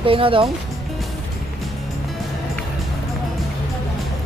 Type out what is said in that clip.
Ito na dong.